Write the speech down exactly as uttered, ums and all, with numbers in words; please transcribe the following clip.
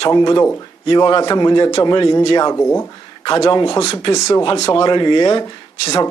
정부도 이와 같은 문제점을 인지하고 가정 호스피스 활성화를 위해 지속.